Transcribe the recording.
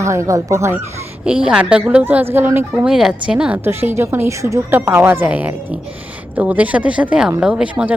হয়, গল্প হয়। এই আড্ডাগুলোও তো আজকাল অনেক কমে যাচ্ছে না, তো সেই যখন এই সুযোগটা পাওয়া যায় আর কি, তো ওদের সাথে সাথে আমরাও বেশ মজা।